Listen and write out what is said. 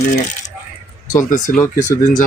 নিয়ে চলতেছিল কিছুদিন।